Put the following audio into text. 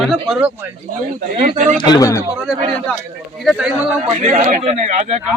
ಬರೋದೇ ಬೇಡಿ ಅಂತ ಈಗ ಟೈಮಲ್ಲಿ ನಾವು.